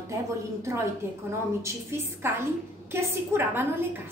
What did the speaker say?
Notevoli introiti economici fiscali che assicuravano le casse.